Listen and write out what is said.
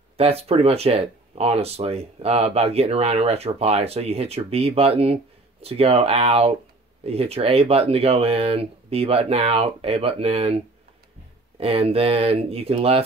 That's pretty much it, honestly, about getting around in RetroPie. So you hit your B button to go out, you hit your A button to go in, B button out, A button in, and then you can